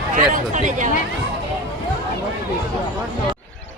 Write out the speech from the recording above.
શેઠ સુધી.